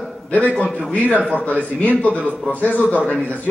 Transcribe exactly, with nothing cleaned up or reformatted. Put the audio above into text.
Debe contribuir al fortalecimiento de los procesos de organización.